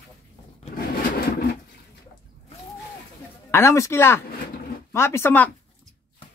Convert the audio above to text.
Ana muskila? Ma fi samak.